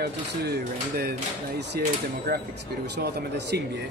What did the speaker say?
就是人的那一些 demographics，比如说他们的性别。